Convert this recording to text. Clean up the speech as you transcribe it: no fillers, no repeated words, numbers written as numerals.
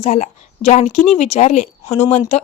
झाला. जानकीने विचारले, हनुमंत.